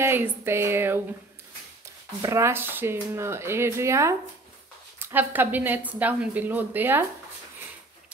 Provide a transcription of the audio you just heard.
Here is the brushing area. I have cabinets down below there.